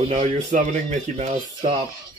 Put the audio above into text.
No, you're summoning Mickey Mouse. Stop.